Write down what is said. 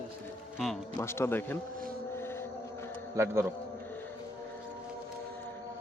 মাছটা দেখেন। লাইট ধরো।